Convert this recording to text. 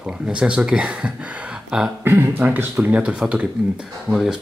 Nel senso che ha anche sottolineato il fatto che uno degli aspetti